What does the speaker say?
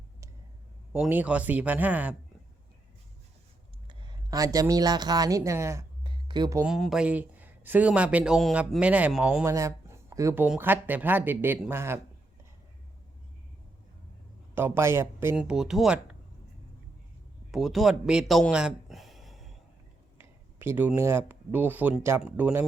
องค์นี้ขอ4,500ครับ อาจจะมีราคานิดนึงนะคือผมไปซื้อมาเป็นองค์ครับ ไม่ได้เหมามานะครับ คือผมคัดแต่พระเด็ดๆมาครับ ต่อไปครับเป็นปู่ทวด ปู่ทวดเบตงครับ พี่ดูเนื้อครับดูฝุ่นจับดูน้ำ